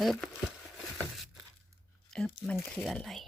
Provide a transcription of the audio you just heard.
อึบ มันคืออะไร